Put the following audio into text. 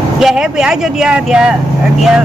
Ya happy aja dia.